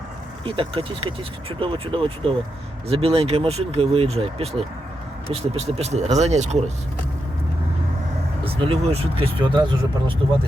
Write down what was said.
І так катись, катись, чудово, чудово, чудово. За біленькою машинкою виїжджай. Пішли. Пішли, пішли, пішли. Розганяй скорость. З нульовою швидкістю одразу ж перелаштувати.